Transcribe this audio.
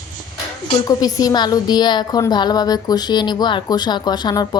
ফুলকপি, সিম, আলু দিয়ে এখন ভালোভাবে কষিয়ে নিব। আর কষানোর পর।